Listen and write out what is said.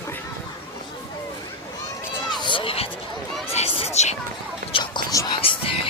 Gidiyoruz. Evet. Sessizce. Çok konuşmak istemiyorum.